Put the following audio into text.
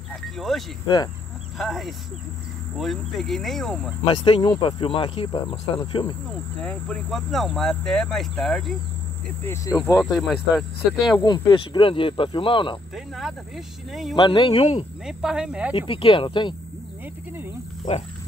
Aqui hoje? É. Rapaz, hoje não peguei nenhuma. Mas tem um para filmar aqui, para mostrar no filme? Não tem, por enquanto não, mas até mais tarde tem peixe aí. Eu volto aí mais tarde. Você tem algum peixe grande aí para filmar ou não? Tem nada, vixe, nenhum. Mas nenhum? Nem para remédio. E pequeno, tem? Nem pequenininho. Ué.